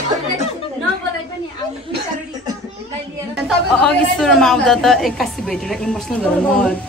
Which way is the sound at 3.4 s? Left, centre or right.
Centre.